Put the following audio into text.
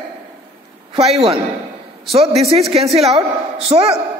phi 1. So this is cancel out. So